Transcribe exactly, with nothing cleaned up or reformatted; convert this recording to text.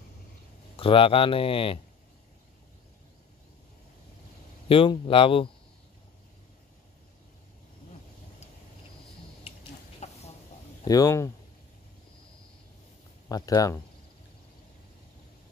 Gerakane. Yung lawu. Yung madang.